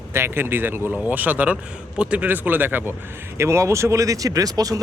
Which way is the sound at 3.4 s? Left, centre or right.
Right.